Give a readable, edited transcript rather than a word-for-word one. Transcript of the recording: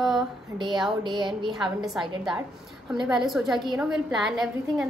Day out, day in, we haven't decided that. हमने पहले सोचा कि we'll plan everything and.